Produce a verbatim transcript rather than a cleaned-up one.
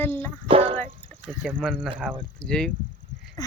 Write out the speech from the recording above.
એ કે મન ના આવડતું, જોયું?